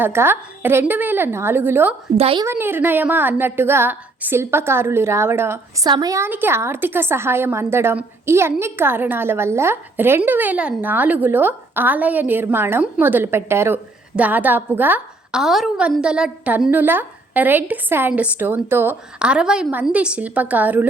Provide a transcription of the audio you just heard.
2004లో దైవ నిర్ణయమా అన్నట్టుగా శిల్పకారులు రావడం, సమయానికి ఆర్థిక సహాయం అందడం, ఈ అన్ని కారణాల వల్ల 2004లో ఆలయ నిర్మాణం మొదలుపెట్టారు. దాదాపుగా 600 టన్నుల రెడ్ శాండ్ స్టోన్తో 60 మంది శిల్పకారులు.